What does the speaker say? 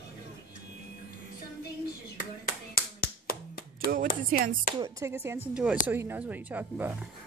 Some things just run in the family. Do it with his hands. Do it. Take his hands and do it so he knows what you're talking about.